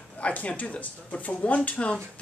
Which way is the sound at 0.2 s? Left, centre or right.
Left.